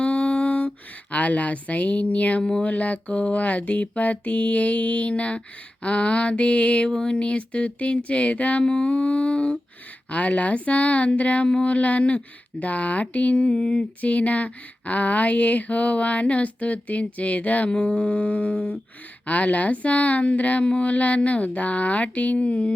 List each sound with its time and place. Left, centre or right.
0.0 s a sound: left
1.1 s speech: left
2.4 s mantra: left
2.6 s speech: left
8.6 s mantra: left
10.1 s speech: left
17.7 s mantra: left
19.2 s speech: left